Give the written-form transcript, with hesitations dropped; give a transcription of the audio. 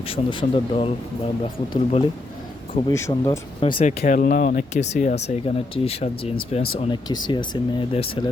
সুন্দর সুন্দর ডল বা আমরা পুতুল বলি, খুবই সুন্দর হয়েছে। খেলনা অনেক কিছুই আছে এখানে, T shirt, jeans pants অনেক কিছুই আছে, মেয়েদের ছেলে।